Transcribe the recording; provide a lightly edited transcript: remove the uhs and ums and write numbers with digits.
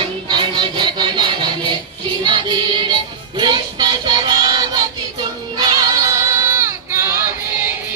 ಕಂಕಣ ಜಕಣರ ನೆಚ್ಚಿನ ಬೀಡೆ, ಕೃಷ್ಣ ಶರಾವತಿ ತುಂಗಾ. ಕಾವೇರಿ.